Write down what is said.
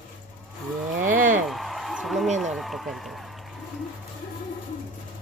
Yan. So, mamaya na ulit kukwento.